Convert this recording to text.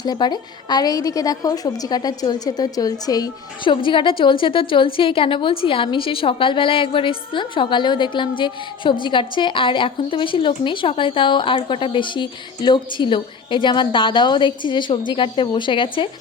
পারে। আর এইদিকে দেখো সবজি কাটা চলছে তো চলছেই, সবজি কাটা চলছে তো চলছেই। কেন বলছি, আমি সে সকালবেলায় একবার এসেছিলাম, সকালেও দেখলাম যে সবজি কাটছে। আর এখন তো বেশি লোক নেই, সকালে তাও আর কটা বেশি লোক ছিল। এই যে আমার দাদাও দেখছি যে সবজি কাটতে বসে গেছে।